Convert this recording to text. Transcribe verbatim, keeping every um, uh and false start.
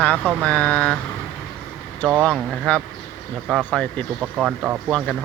ค้าเข้ามา จองนะครับ แล้วก็ค่อยติดอุปกรณ์ต่อพ่วงกัน